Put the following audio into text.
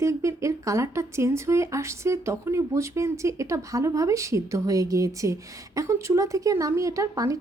দেখবেন এর কালারটা চেঞ্জ হয়ে আসছে, তখনই বুঝবেন যে এটা ভালোভাবে সিদ্ধ হয়ে গিয়েছে। এখন চুলা থেকে নামিয়ে এটার পানি।